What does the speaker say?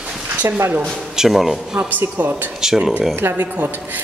Cembalo. Cembalo. Harpsichord. Cello, yeah. Clavichord.